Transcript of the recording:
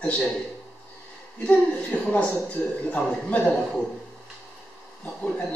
الجميع. إذن في خلاصة الأمر ماذا نقول؟ نقول أن